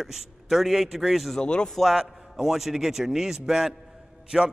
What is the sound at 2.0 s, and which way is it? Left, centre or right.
A man's voice, centre.